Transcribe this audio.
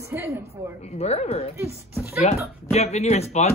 Hit him for? Wherever. Do you have any response?